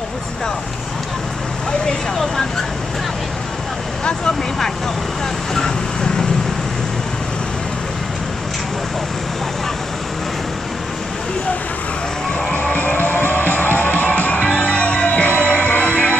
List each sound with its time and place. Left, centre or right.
5.5 s vehicle: centre
12.7 s music: left